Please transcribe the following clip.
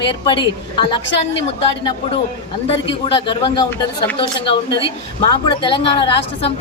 ఏర్పడి ఆ లక్ష్యాన్ని ముద్దాడినప్పుడు అందరికీ కూడా గర్వంగా ఉంటుంది, సంతోషంగా ఉంటుంది. మాకు కూడా తెలంగాణ రాష్ట్ర సమితి.